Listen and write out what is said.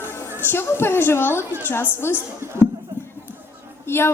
Що ви переживали під час виступу? Я